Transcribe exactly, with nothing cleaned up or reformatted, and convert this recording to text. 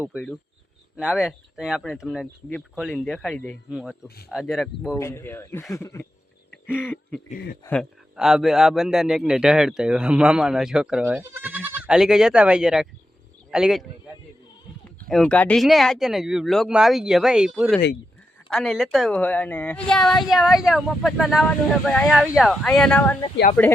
પડ્યું અને આવે તો અહીંયા આપણે તમને ગિફ્ટ ખોલીને દેખાડી દઈ હું હતું. આ જરાક બહુ આ બે આ બંદાને એકને ઢહેડતો આવ્યો, મામાનો છોકરો હે. આલી કઈ જતા ભાઈ જરાક આલી કઈ હું કાઢીશ ને હાચે ને બ્લોગમાં આવી ગયા ભાઈ, પૂરું થઈ ગયું. આને લેતો આવ્યો હોય અને આવી જાવ, આવી જાવ, આવી જાવ, મફતમાં નાવાનું છે ભાઈ. અહીંયા આવી જાવ, અહીંયા નાવાનું નથી આપણે.